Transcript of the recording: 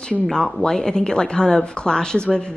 Too not white. I think it like kind of clashes with